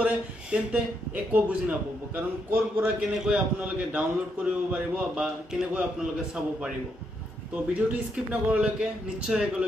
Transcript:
কৰে তেন্তে একো বুজি নাপাব, কাৰণ ক'ৰ পৰা কেনেকৈ আপোনালোকে ডাউনলোড কৰিব পাৰিব বা কেনেকৈ আপোনালোকে চাব পাৰিব। তো ভিডিঅ'টো স্কিপ নকৰালৈকে নিশ্চয় শেষলৈকে।